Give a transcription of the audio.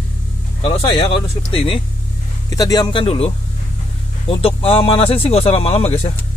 Kalau saya, kalau seperti ini, kita diamkan dulu. Untuk manasin sih nggak usah lama-lama guys ya.